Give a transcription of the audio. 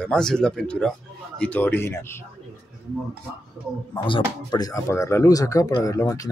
Demás es la pintura y todo original. Vamos a apagar la luz acá para ver la máquina.